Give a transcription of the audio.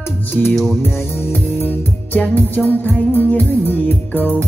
Chiều nay trăng trong thanh nhớ nhịp cầu.